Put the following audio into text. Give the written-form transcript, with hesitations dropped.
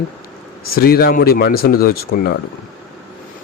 శ్రీరాముడి మనసును దోచుకున్నాడు.